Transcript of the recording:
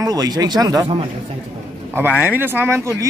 भइसकेको छ नि त। अब हामीले सामानको।